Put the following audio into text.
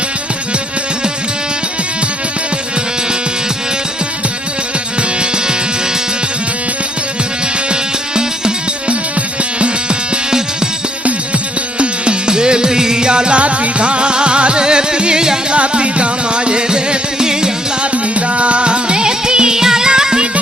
રે પિયાલા પીધા, રે પિયાલા પીધા માએ, રે પિયાલા પીધા. રે પિયાલા.